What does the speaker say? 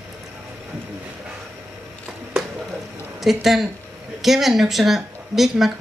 Sitten kevennyksenä Big Mac.